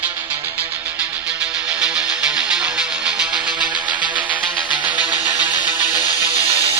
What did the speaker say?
(no speech)